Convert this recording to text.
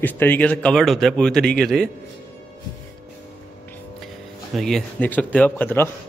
इस तरीके से कवर्ड होता है पूरी तरीके से। ये देख सकते हो आप खतरा।